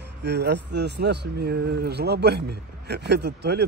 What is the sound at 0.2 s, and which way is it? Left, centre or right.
Speech, right.